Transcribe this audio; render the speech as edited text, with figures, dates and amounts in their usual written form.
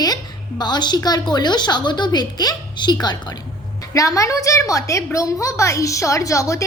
অস্বীকার করলেও স্বগত ভেদকে স্বীকার করেন। রামানুজের মতে ব্রহ্ম বা ঈশ্বর জগতে।